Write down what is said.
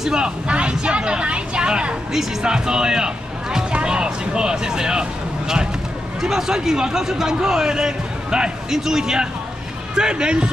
是无？哪一家的？哪一家的？你是三组的哦。哪一家的？哦，辛苦啊，谢谢啊。来，这摆选举外口足艰苦的咧。来，恁注意听，这连续。